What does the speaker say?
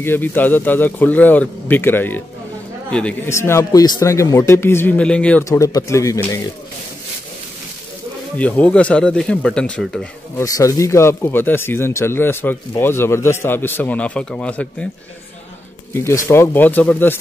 ये अभी ताज़ा ताज़ा खुल रहा है और बिक रहा है। ये देखिए, इसमें आपको इस तरह के मोटे पीस भी मिलेंगे और थोड़े पतले भी मिलेंगे। ये होगा सारा देखें बटन स्वेटर। और सर्दी का आपको पता है सीज़न चल रहा है इस वक्त, बहुत ज़बरदस्त आप इससे मुनाफा कमा सकते हैं क्योंकि स्टॉक बहुत ज़बरदस्त।